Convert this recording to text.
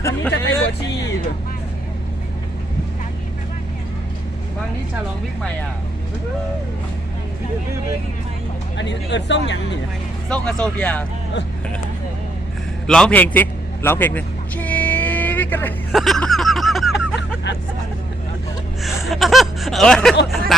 วันนี้จะไปบัวชี วันนี้ฉลองวิกใหม่อ่ะ อันนี้เอิดซ่องหยังนี่ ส่งกับโซเฟีย ร้องเพลงสิร้องเพลงสิ ชีวิตกัน เอ้ย